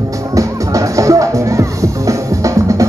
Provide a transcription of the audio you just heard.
Хорошо.